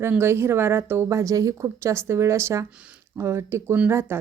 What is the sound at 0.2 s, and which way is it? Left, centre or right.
Speech, right.